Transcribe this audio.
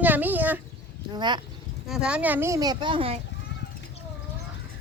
ย่ามีอะ นั่งละ นางถามย่ามีแม่ป้าให้